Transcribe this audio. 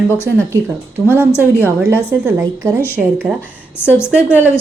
बॉक्समध्ये नक्की कळवा. तुम्हाला आमचा व्हिडिओ आवडला असेल तर लाईक करा, शेअर करा, सबस्क्राईब करायला.